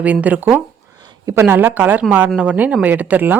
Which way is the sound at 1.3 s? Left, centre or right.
Right.